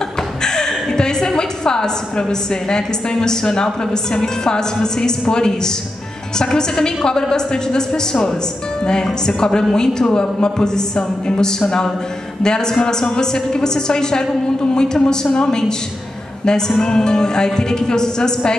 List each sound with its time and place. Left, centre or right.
0.4 s a woman's voice: centre